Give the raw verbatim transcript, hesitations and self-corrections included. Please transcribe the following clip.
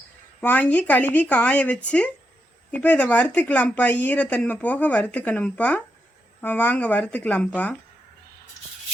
வாங்கி கழுவி காய வச்சு இப்போ இதை வறுத்துக்கலாம்ப்பா. ஈரத்தன்மை போக வறுத்துக்கணும்ப்பா. வாங்க வறுத்துக்கலாம்ப்பா.